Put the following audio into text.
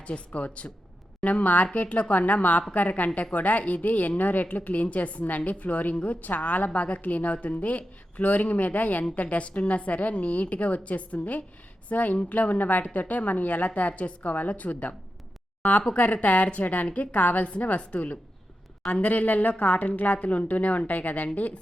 చేసుకోవచ్చు. మనం మార్కెట్లో కొన్న మాపుకర్ర కంటే కూడా ఇది ఎన్నో రెట్లు క్లీన్ చేస్తుందండి. ఫ్లోరింగ్ చాలా బాగా క్లీన్ అవుతుంది. ఫ్లోరింగ్ మీద ఎంత డస్ట్ ఉన్నా సరే నీట్గా వచ్చేస్తుంది. సో ఇంట్లో ఉన్న వాటితోటే మనం ఎలా తయారు చేసుకోవాలో చూద్దాం. మాపుకర్ర తయారు చేయడానికి కావలసిన వస్తువులు. అందరి ఇళ్లల్లో కాటన్ క్లాత్లు ఉంటూనే ఉంటాయి కదండి.